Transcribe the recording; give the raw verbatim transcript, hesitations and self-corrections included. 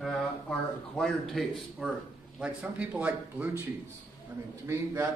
Uh, are acquired taste, or like some people like blue cheese. I mean, to me, that.